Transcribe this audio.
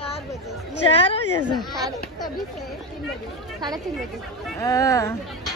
4 बजे से। 4:30 बजे, 3:30 बजे। हाँ।